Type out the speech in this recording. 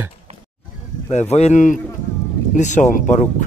Le vawiin ni 16.